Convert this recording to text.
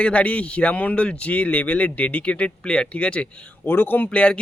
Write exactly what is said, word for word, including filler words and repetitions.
দাঁড়িয়ে হীরা মণ্ডল যে লেভেলের ডেডিকেটেড প্লেয়ার, ঠিক আছে, ওরকম প্লেয়ার।